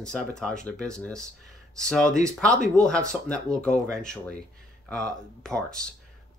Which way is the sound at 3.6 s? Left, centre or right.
Centre.